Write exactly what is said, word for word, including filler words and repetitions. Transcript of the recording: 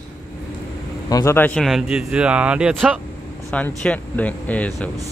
红色带新城机啊，列车三千零一十五。